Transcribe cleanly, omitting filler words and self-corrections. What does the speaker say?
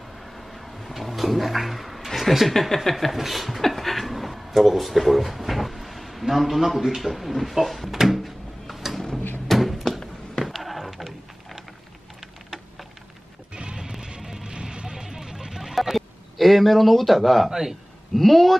タバコ吸ってこよう。なんとなくできた。あ。 A メロの歌が、もう。